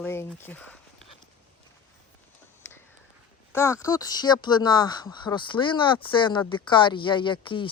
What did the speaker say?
Маленьких. Так, тут щеплена рослина, це надикарія якийсь.